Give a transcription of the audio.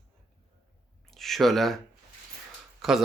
Şöyle.